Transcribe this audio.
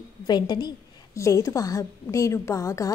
వెంటనే, లేదు వాహబ్, నేను బాగా